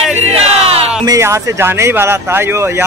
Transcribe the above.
मैं यहाँ से जाने ही वाला था, यो।